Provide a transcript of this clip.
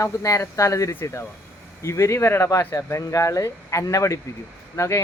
നമുക്ക് നേരെ തല തിരിച്ചിട്ടാവാം. ഇവരുടെ ഭാഷ ബംഗാള് എന്നെ പഠിപ്പിക്കും. നമുക്ക്.